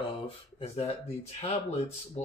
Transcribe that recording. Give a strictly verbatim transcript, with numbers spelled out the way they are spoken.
Of is that the tablets will